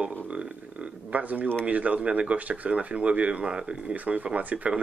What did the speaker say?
Bardzo miło mieć dla odmiany gościa, który na Filmwebie ma, są informacje pełne.